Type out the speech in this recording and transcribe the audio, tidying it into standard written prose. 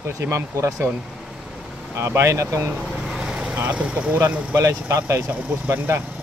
Si Ma'am Corazon, bahin atong tukuran og balay si tatay sa ubos banda.